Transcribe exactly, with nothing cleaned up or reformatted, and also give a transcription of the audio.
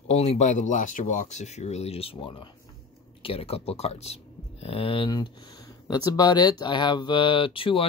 Only buy the blaster box if you really just want to get a couple of cards. And that's about it. I have uh, two.